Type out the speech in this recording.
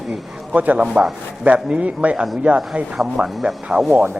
อีกก็จะลำบาก แบบนี้ไม่อนุญาตให้ทำหมันแบบถาวร